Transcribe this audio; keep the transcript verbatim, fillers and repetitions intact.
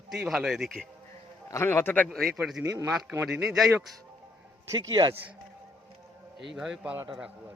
সত্যিই ভালো এদিকে। আমি অতটা এ করেছিনি, মার্ক মারিনি, যাই হোক ঠিকই আছে। এইভাবে পালাটা রাখবো আর।